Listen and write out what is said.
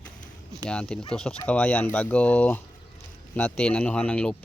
Yan, tinutusok sa kawayan bago natin anuhan ng lupa.